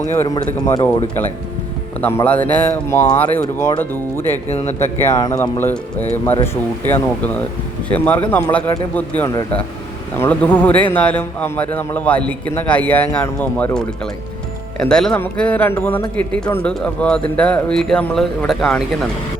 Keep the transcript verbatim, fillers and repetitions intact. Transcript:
വരുമ്പോഴത്തേക്കും അവർ ഓടിക്കളയും. അപ്പോൾ നമ്മളതിനെ മാറി ഒരുപാട് ദൂരെയൊക്കെ നിന്നിട്ടൊക്കെയാണ് നമ്മൾ ഇവന്മാരെ ഷൂട്ട് ചെയ്യാൻ നോക്കുന്നത്. പക്ഷേ ഇവന്മാർക്ക് നമ്മളെക്കാട്ടി ബുദ്ധിയുണ്ട് കേട്ടോ. നമ്മൾ ദൂരെ നിന്നാലും അവന്മാർ നമ്മൾ വലിക്കുന്ന കയ്യായം കാണുമ്പോൾ അവന്മാർ ഓടിക്കളയും. എന്തായാലും നമുക്ക് രണ്ട് മൂന്നെണ്ണം കിട്ടിയിട്ടുണ്ട്. അപ്പോൾ അതിന്റെ വീഡിയോ നമ്മൾ ഇവിടെ കാണിക്കുന്നുണ്ട്.